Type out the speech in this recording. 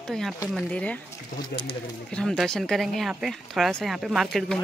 तो यहाँ पे मंदिर है, बहुत गर्मी लग रही है। फिर हम दर्शन करेंगे यहाँ पे, थोड़ा सा यहाँ पे मार्केट घूम।